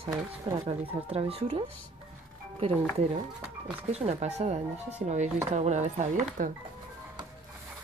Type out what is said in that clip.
¿Sabes? Para realizar travesuras, pero entero. Es que es una pasada, no sé si lo habéis visto alguna vez abierto.